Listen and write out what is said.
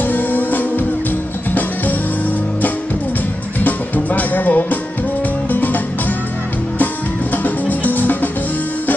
ขอบคุณมากครับผม